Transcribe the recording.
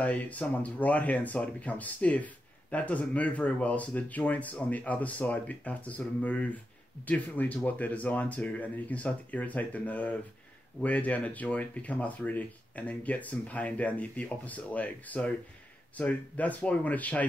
Someone's right-hand side becomes stiff, that doesn't move very well, so the joints on the other side have to sort of move differently to what they're designed to, and then you can start to irritate the nerve, wear down a joint, become arthritic, and then get some pain down the opposite leg. So that's why we want to chase.